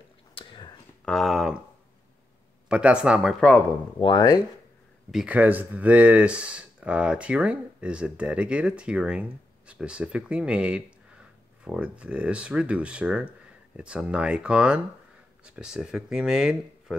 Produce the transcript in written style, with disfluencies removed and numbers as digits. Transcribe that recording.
But that's not my problem. Why? Because this T-ring is a dedicated T-ring specifically made for this reducer. It's a Nikon specifically made for